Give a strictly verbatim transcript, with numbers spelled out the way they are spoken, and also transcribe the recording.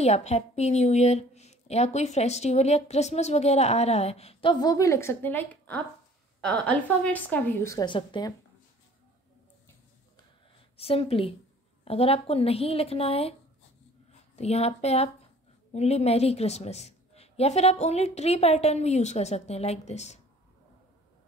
आप happy new year या कोई फेस्टिवल या क्रिसमस वगैरह आ रहा है तो आप वो भी लिख सकते हैं। लाइक आप अल्फ़ाबेट्स का भी यूज़ कर सकते हैं। सिंपली अगर आपको नहीं लिखना है तो यहाँ पे आप ओनली मैरी क्रिसमस या फिर आप only tree pattern भी यूज़ कर सकते हैं, लाइक this.